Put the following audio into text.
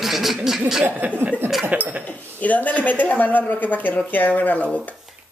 ¿Y dónde le metes la mano a Roque para que Roque abra la boca?